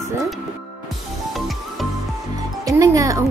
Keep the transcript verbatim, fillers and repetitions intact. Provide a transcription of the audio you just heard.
என்னங்க?